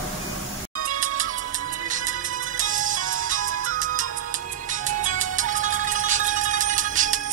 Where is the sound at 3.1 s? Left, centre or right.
Right.